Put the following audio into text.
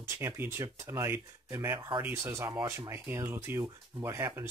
Championship tonight. And Matt Hardy says, I'm washing my hands with you. And what happens